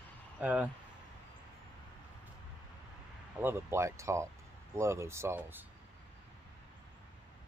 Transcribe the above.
I love the black top. Love those saws.